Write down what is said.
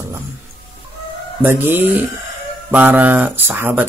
Bagi para sahabat.